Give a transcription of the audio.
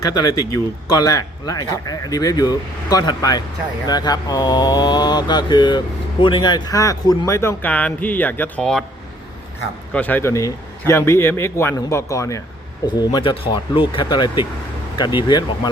Catalytic อยู่ก้อนแรก และไอ้ ครับ DPF อยู่ก้อนถัดไป ใช่ครับ นะครับ อ๋อ ก็คือพูดง่ายๆ ถ้าคุณไม่ต้องการที่อยากจะถอด ครับ ก็ใช้ตัวนี้ ใช่ อย่าง BMX1 ของบกเนี่ย โอ้โห มันจะถอดลูก catalytic กับ DPF ออกมา